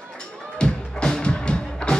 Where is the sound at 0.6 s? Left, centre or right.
Centre.